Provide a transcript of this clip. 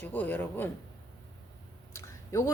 여러분 요거.